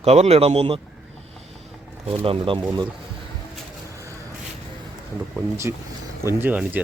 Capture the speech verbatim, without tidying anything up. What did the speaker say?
കവറിലിടാൻ പോകുന്നത്, കവറിലാണ് ഇടാൻ പോകുന്നത്. കണ്ട് കൊഞ്ച് കൊഞ്ച് കാണിച്ചു.